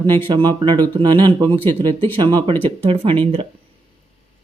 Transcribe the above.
నేను క్షమాపణ అడుగుతున్నాను. అనుపమకు చేతులెత్తి క్షమాపణ చెప్తాడు ఫణీంద్ర.